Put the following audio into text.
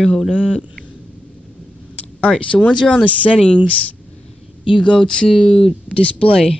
Hold up. Alright, so once you're on the settings, you go to display.